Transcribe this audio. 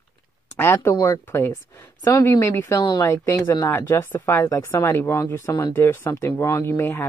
At the workplace, some of you may be feeling like things are not justified, like somebody wronged you, someone did something wrong. You may have